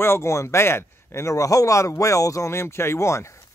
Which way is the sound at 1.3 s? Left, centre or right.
Left.